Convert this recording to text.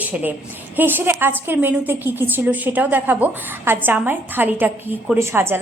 হেসেলে আজকের মেনুতে কি কি ছিল সেটাও দেখাবো, আর জামাই থালিটা কি করে সাজালাম।